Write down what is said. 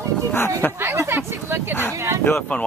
I was actually looking at that. You'll have fun.